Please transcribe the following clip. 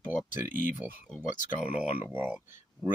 Up to the evil of what's going on in the world.